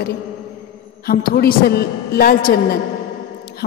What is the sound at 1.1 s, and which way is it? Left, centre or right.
A man's voice, left.